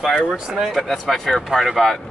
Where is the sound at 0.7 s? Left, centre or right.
Centre.